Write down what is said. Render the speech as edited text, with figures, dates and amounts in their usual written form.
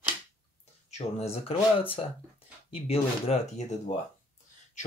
Черные закрываются и белые играют ед2.